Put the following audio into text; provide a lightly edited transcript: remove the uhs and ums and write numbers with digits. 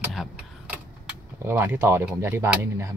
นะครับ ระหว่างที่ต่อเดี๋ยวผมจะอธิบายนิดนึงนะครับ